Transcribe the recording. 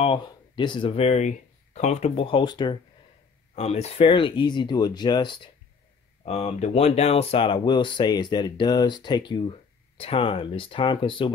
This is a very comfortable holster. It's fairly easy to adjust. The one downside I will say is that it does take you time. It's time consuming.